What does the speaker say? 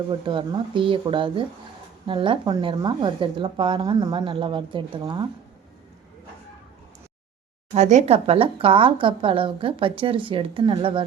வறுபட்டு வரணும், தீயக்கூடாது. நல்லா பொன்னிறமாக வறுத்து எடுத்துக்கலாம். பாருங்கள், இந்த மாதிரி நல்லா வறுத்து எடுத்துக்கலாம். அதே கப்பால் 1/4 கப் அளவுக்கு பச்சரிசி எடுத்து நல்லா.